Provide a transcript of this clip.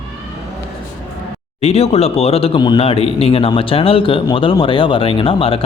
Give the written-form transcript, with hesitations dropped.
வீடியோக்குள்ளே போகிறதுக்கு முன்னாடி நீங்கள் நம்ம சேனலுக்கு முதல் முறையாக வர்றீங்கன்னா மறக்காம.